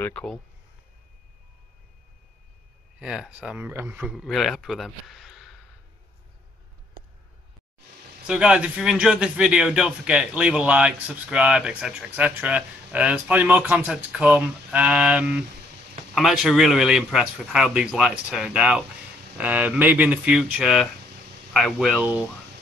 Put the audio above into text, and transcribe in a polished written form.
Really cool. Yeah, so I'm really happy with them. So guys, if you've enjoyed this video, don't forget, leave a like, subscribe, etc, etc. There's plenty more content to come. I'm actually really, really impressed with how these lights turned out. Maybe in the future I will